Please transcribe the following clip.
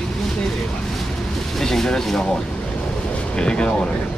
你先这个先要好，给你给我来。